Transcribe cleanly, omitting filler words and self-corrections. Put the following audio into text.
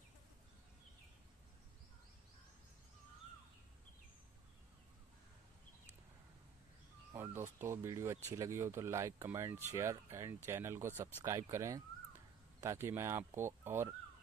और दोस्तों वीडियो अच्छी लगी हो तो like, comment, share and channel को सब्सक्राइब करें ताकि मैं आपको और।